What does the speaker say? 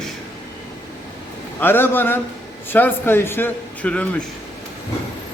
Arabanın şarj kayışı çürümüş.